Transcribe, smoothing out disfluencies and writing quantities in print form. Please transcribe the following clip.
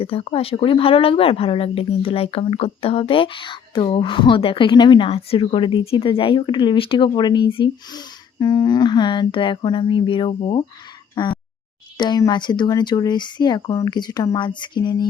থাকো, আশা করি ভালো লাগবে। আর ভালো লাগলে কিন্তু লাইক কমেন্ট করতে হবে। তো দেখো এখানে আমি নাচ শুরু করে দিয়েছি। তো যাই হোক, একটু লিপস্টিকও পরে নিয়েছি। হ্যাঁ, তো এখন আমি বেরোবো। তো আমি মাছের দোকানে চলে এসেছি, এখন কিছুটা মাছ কিনে নিই।